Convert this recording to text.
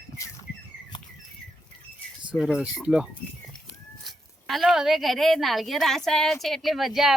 સરસ, લો. હાલો, હવે ઘરે નાળિયેર આસ આવ્યો છે એટલે મજા.